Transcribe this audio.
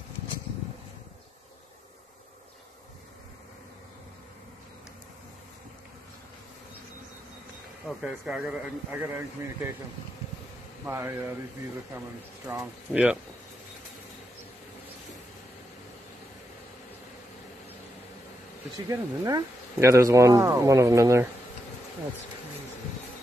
Okay, Scott, I gotta end communication. My these bees are coming strong. Yeah. Did she get him in there? Yeah, there's one of them in there. That's crazy.